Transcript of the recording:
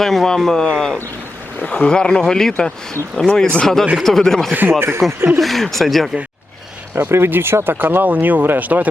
Бажаємо вам гарного літа. Ну і згадати, хто веде математику. Все, дякую. Привіт, дівчата, канал New Fresh. Давайте.